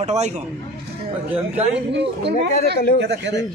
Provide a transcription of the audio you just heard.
पटवाई को। मैं कह दे।